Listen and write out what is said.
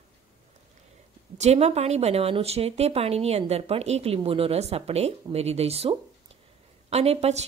જેમાં પાણી બનાવવાનું છે તે પાણીની અંદર પણ એક લીંબુનો રસ આપણે ઉમેરી દઈશું અને પછી